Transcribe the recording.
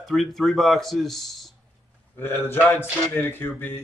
Three boxes. Yeah, the Giants do need a QB.